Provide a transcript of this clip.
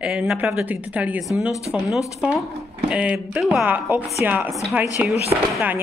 Naprawdę tych detali jest mnóstwo, mnóstwo. Była opcja, słuchajcie, już składania.